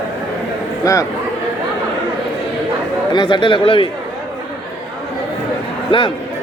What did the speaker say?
அண்ணா அண்ணா சட்டையில் குழவி. அண்ணா.